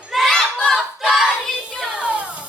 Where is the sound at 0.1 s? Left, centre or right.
Centre.